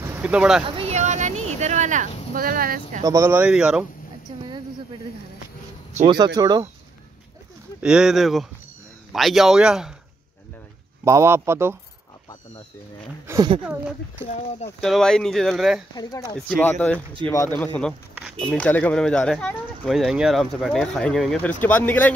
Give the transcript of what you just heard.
कितना बड़ा है? अबे ये वाला नहीं, इधर वाला, बगल वाला इसका। तो बगल वाला ही दिखा रहा हूँ। अच्छा, मैंने दूसरा पेड़ दिखा रहा है। वो सब छोड़ो, ये देखो भाई क्या हो गया बाबा आपका तो। चलो भाई नीचे चल रहे हैं। इसकी बात है मत सुनो। हम नीचे वाले कमरे में जा रहे हैं, वहीं जाएंगे, आराम से बैठेंगे, खाएंगे वेंगे, फिर उसके बाद निकलेंगे।